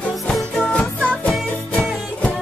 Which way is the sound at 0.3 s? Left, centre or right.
Centre.